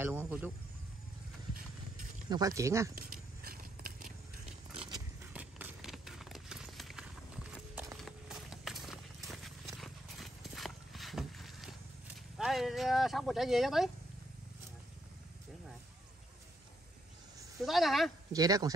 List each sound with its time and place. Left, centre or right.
0.0 s a man's voice: centre
2.2 s speech: centre
3.0 s a sound: right
4.7 s a sound: centre
5.3 s a sound: centre
7.7 s clip-clop: centre
12.4 s speech: centre
17.6 s speech: centre
18.3 s speech: centre